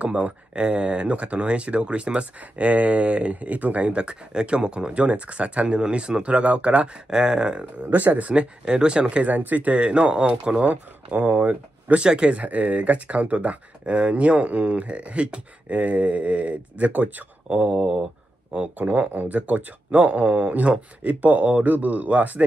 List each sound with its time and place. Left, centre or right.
0.0 s speech: right
7.9 s speech: right
9.3 s speech: right
9.8 s speech: right
10.7 s speech: right
11.9 s speech: right
12.4 s speech: right
17.5 s speech: right
18.8 s speech: right